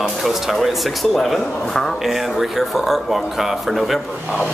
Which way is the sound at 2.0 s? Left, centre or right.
Centre.